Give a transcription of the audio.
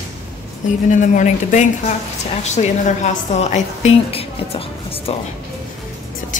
Leaving in the morning to Bangkok to actually another hostel. I think it's a hostel. It's a